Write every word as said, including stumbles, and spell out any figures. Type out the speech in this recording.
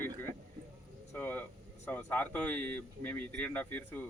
విషయమే. So so సార్తో ఈ మేము ఈ three and half years.